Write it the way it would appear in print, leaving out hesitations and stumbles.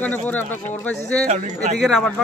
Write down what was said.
পরে আমরা খবর পাইছি যে এদিকে রাবার।